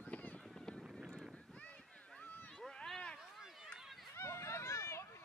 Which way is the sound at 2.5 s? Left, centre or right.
Centre.